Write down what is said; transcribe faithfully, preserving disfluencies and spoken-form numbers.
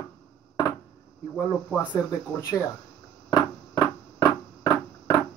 Igual lo puedo hacer de corchea.